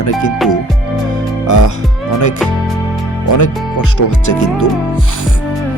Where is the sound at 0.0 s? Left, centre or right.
Left.